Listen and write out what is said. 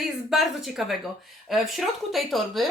Jest bardzo ciekawego. W środku tej torby